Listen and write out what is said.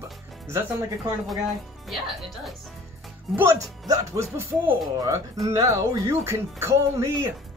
Does that sound like a carnival guy? Yeah, it does. But that was before. Now you can call me